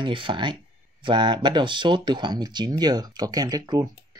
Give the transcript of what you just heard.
Người phải và bắt đầu sốt từ khoảng 19 giờ, có kèm rét run.